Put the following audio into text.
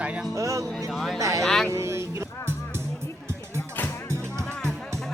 เออกูกินตั้งแต่